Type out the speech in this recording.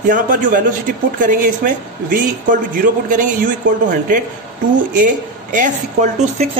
यहाँ पर जो वेलोसिटी पुट करेंगे इसमें v equal to 0 put करेंगे, u equal to 100, 2a, s equal to 6।